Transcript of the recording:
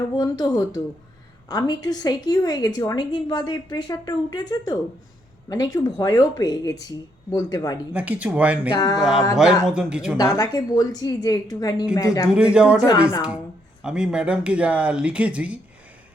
প্রাণবন্ত হতো। আমি একটু সেকি হয়ে গেছি, অনেকদিন বাদে প্রেশারটা উঠেছে তো, মানে একটু ভয়ও পেয়ে গেছি বলতে পারি। না, কিছু ভয়ের নেই, ভয়ের মতন কিছু নয়। দাদাকে বলছি যে একটুখানি ম্যাডামকে কিন্তু দূরে একটু যাওয়াটা রিস্কি। জানাও। আমি ম্যাডামকে যা লিখেছি।